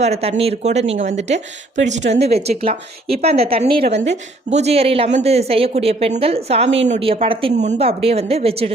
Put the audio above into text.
வர தண்ணீர் கூட நீங்கள் வந்துட்டு பிடிச்சிட்டு வந்து வச்சுக்கலாம். இப்போ அந்த தண்ணீரை வந்து பூஜை அறையில் அமர்ந்து செய்யக்கூடிய பெண்கள் சாமியினுடைய படத்தின் முன்பு அப்படியே வந்து வச்சுடுங்க.